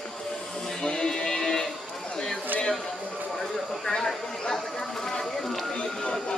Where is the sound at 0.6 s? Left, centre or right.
Centre.